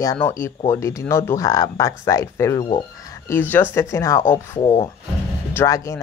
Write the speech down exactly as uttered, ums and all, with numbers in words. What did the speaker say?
They are not equal. They did not do her backside very well. It's just setting her up for dragging.